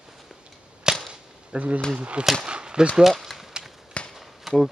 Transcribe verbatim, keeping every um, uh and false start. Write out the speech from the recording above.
Vas-y, vas-y, vas-y, profite. Baisse-toi.